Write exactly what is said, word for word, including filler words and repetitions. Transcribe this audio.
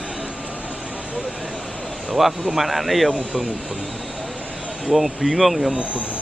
Tawaf iku maknane ya mubeng-mubeng. Wong bingung ya mubeng.